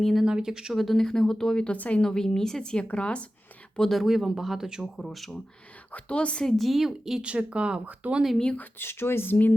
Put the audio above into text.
Навіть якщо ви до них не готові, то цей новий місяць якраз подарує вам багато чого хорошого. Хто сидів і чекав, хто не міг щось змінити.